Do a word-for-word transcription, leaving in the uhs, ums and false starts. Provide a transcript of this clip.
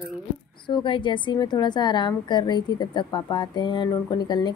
So guys, जैसे ही मैं थोड़ा सा आराम कर रही थी तब तक पापा आते हैं एंड उनको निकलने।